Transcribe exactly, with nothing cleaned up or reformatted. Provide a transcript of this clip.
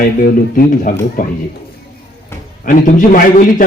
मायबोलीतून झालं पाहिजे आणि तुमची मायबोली.